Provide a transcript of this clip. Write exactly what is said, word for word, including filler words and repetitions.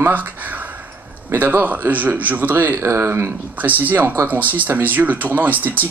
Remarques. Mais d'abord, je, je voudrais euh, préciser en quoi consiste à mes yeux le tournant esthétique.